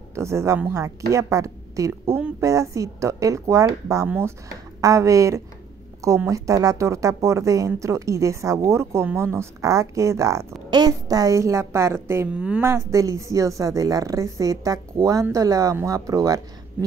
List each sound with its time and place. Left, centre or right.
0.1 s a woman's voice: right
2.4 s speech: right
4.5 s speech: right
9.6 s speech: right
10.9 s speech: right
12.3 s speech: centre
12.6 s a woman's voice: right